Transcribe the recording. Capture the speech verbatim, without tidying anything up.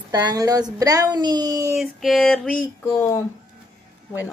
Están los brownies, qué rico. Bueno.